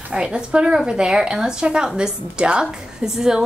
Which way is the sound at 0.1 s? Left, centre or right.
Centre.